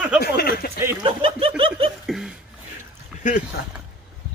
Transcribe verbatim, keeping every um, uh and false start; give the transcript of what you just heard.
Up on the table.